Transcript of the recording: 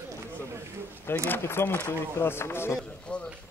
Так як по цьому, то якраз.